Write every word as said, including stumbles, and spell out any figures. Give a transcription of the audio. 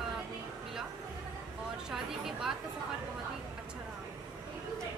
मिला और शादी के बाद का सफ़र बहुत ही अच्छा रहा।